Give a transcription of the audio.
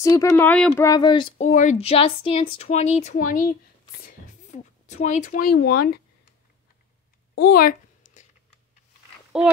Super Mario Brothers or Just Dance 2020, 2021, or